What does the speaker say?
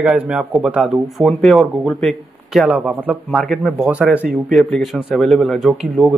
guys मैं आपको बता दूं, फ़ोनपे और गूगल पे के अलावा मतलब मार्केट में बहुत सारे ऐसे UPI applications available है जो कि लोग